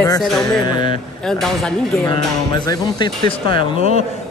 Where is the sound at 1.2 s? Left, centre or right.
Centre.